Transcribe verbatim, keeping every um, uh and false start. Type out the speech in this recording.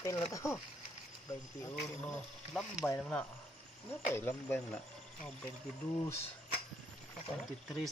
Pil na to. twenty-one. Lambay naman na. Napay lambay na. Oh, twenty-two. twenty-three.